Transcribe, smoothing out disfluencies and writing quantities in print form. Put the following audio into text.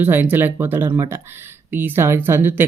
సహించలేకపోతాడు అనమాట. ఈ సంజు.